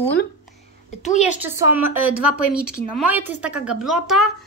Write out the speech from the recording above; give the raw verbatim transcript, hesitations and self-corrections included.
Tu jeszcze są dwa pojemniczki na moje, to jest taka gablota.